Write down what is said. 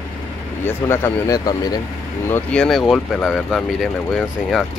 Y es una camioneta, miren. No tiene golpe, la verdad, miren, les voy a enseñar aquí.